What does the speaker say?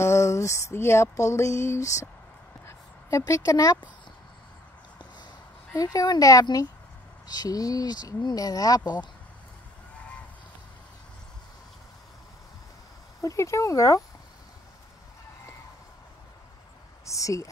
Loves the apple leaves. And pick an apple. What are you doing, Dabney? She's eating an apple. What are you doing, girl? See,